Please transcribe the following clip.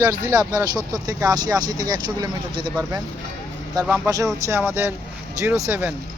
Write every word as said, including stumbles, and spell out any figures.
Charge দিলে আপনারা সত্তর থেকে আশি, আশি থেকে একশো কিলোমিটার যেতে পারবেন। তার বাম পাশে হচ্ছে আমাদের জিরো সেভেন।